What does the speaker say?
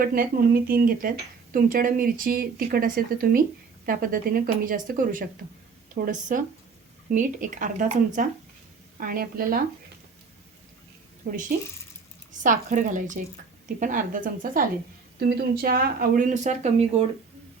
नाहीत म्हणून मी 3 घेतल्यात. तुमच्याकडे मिरची तिखट असेल तर तुम्ही त्या पद्धतीने कमी जास्त करू शकता. थोडंसं मीठ एक अर्धा चमचा आणि आपल्याला थोडीशी साखर घालायची एक, ती पण अर्धा चमचा चालेल. तुम्ही तुमच्या आवडीनुसार कमी गोड.